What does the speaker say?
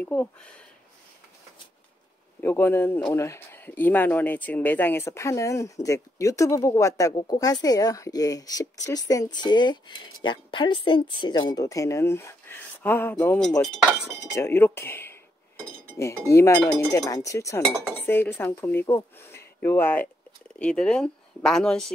요거는 오늘 2만원에 지금 매장에서 파는, 이제 유튜브 보고 왔다고 꼭 하세요. 예, 17cm에 약 8cm 정도 되는, 아, 너무 멋지죠. 이렇게. 예, 2만원인데 17,000원 세일 상품이고, 요 아이들은 10,000원씩.